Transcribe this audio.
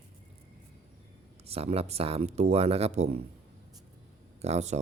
สำหรับ 3 ตัวนะครับผม 92